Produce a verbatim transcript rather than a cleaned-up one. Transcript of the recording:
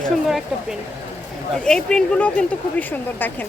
সুন্দর একটা প্রিন্ট। এই প্রিন্টগুলোও কিন্তু খুবই সুন্দর দেখেন।